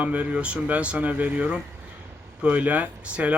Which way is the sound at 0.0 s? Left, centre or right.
Right.